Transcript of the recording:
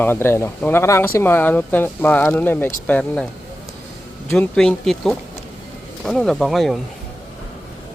Mga Dre, no? Nung nakaraan kasi maano na, ma-expire na eh. June 22? Ano na ba ngayon?